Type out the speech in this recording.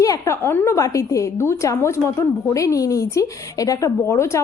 একটা অন্য বাটিতে 2 চামচ মতন ভরে নিয়ে নিয়েছি। এটা একটা বড় চামচ।